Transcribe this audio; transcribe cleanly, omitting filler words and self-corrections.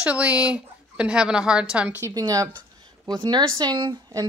Actually been having a hard time keeping up with nursing and